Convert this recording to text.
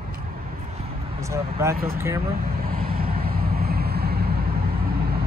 Does have a backup camera.